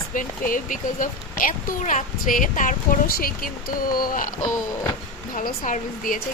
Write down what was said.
Husband fave because of এত রাত্রে, তারপরও সে কিন্তু ও ভালো সার্ভিস দিয়েছে।